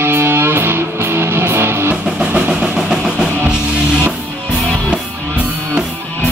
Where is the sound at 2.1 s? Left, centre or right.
Centre.